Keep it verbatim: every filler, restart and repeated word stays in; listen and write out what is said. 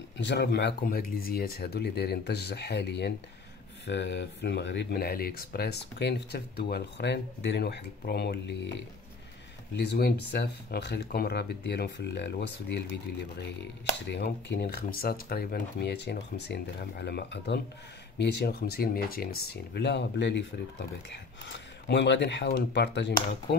نجرب معكم هاد ليزيات هادو اللي دايرين ضجه حاليا في في المغرب من علي اكسبريس، وكاين حتى في الدول الآخرين دايرين واحد البرومو اللي اللي زوين بزاف. غنخلي لكم الرابط ديالهم في الوصف ديال الفيديو اللي بغى يشريهم. كاينين خمسة تقريبا ب مئتين وخمسين درهم على ما أظن، مئتين وخمسين مئتين وستين بلا بلا les frais بطبيعة الحال. المهم غادي نحاول ن partager معكم.